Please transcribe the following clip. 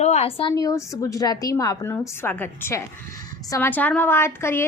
આશા news ગુજરાતીમાં આપનું સ્વાગત છે. સમાચારમાં વાત કરીએ.